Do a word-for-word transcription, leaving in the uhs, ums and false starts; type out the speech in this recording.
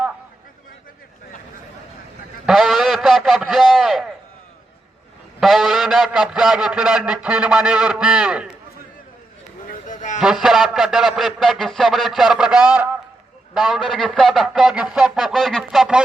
ढवळेचा कब्जा आहे. ढवळेनं कब्जा घेतलेला निखिल मानेवरती. गिस्साला हात काढण्याचा प्रयत्न. गिस्सामध्ये चार प्रकार: नावदर गिस्सा, धक्का गिस्सा, पोकळ गिस्सा, फाऊल.